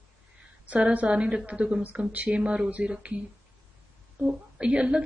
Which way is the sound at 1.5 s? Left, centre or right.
Right.